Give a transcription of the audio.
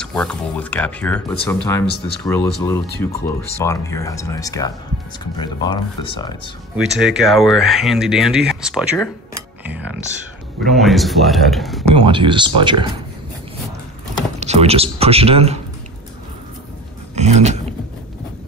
Workable with gap here, but sometimes this grill is a little too close. Bottom here has a nice gap. Let's compare the bottom to the sides. We take our handy dandy spudger, and we don't want to use a flathead. We want to use a spudger. So we just push it in and